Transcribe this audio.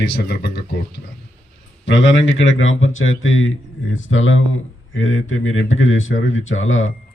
ఈ సందర్భంగా కోరుతున్నాను. ప్రధానంగా ఇక్కడ గ్రామ పంచాయతీ స్థలం ఏదైతే మీరు ఎంపిక చేశారో ఇది చాలా